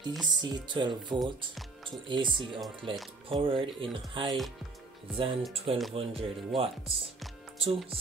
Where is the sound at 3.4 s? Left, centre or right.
Centre.